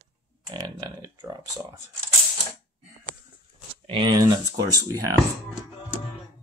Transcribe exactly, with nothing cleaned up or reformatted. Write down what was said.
And then it drops off. And of course we have